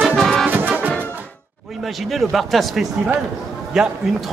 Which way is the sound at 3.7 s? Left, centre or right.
Centre.